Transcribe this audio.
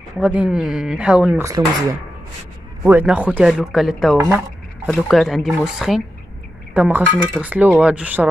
وغادي نحاول نغسلو مزيان. وعندنا خوتي هاد الوكالات تا هما، هاد الوكالات عندي موسخين تا هما خاصهم يتغسلوا. وهاد جوج.